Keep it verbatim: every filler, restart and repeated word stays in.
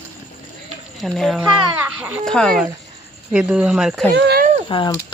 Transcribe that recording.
અને ખાવાળા વેદુ અમારે ખાય. હા.